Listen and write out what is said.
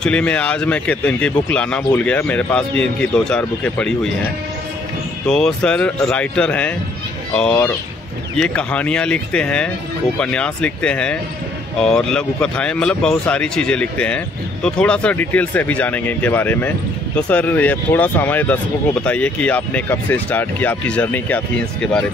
Actually मैं आज इनकी बुक लाना भूल गया, मेरे पास भी इनकी 2-4 बुकें पड़ी हुई हैं। तो सर राइटर हैं और ये कहानियाँ लिखते हैं, उपन्यास लिखते हैं और लघु कथाएँ, मतलब बहुत सारी चीज़ें लिखते हैं। तो थोड़ा सा डिटेल से अभी जानेंगे इनके बारे में। तो सर ये थोड़ा सा हमारे दर्शकों को बताइए कि आपने कब से स्टार्ट किया, आपकी जर्नी क्या थी इसके बारे में।